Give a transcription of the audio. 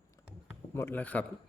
หมดแล้วครับ